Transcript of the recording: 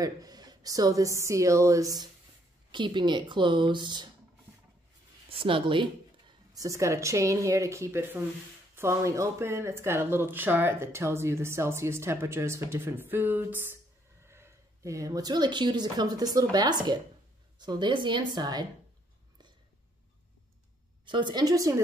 So this seal is keeping it closed snugly. So it's got a chain here to keep it from falling open. It's got a little chart that tells you the Celsius temperatures for different foods. And what's really cute is it comes with this little basket. So there's the inside. So it's interesting.